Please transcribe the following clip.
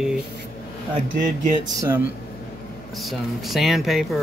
I did get some sandpaper.